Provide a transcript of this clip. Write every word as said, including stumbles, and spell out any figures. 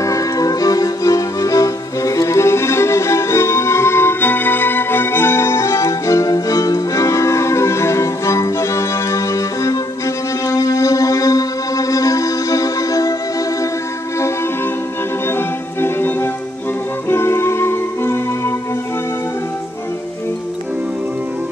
(no speech)